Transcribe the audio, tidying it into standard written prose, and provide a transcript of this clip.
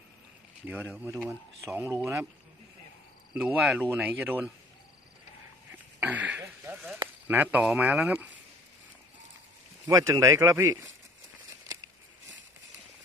เดี๋ยวมาดูกันสองรูนะครับ ดูว่ารูไหนจะโดน นะต่อมาแล้วครับ ว่าจังไดครับพี่